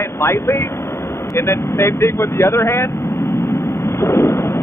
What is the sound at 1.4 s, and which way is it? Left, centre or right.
Speech, left.